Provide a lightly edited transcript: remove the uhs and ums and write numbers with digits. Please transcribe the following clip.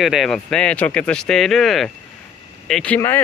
でもですね、直結している駅前。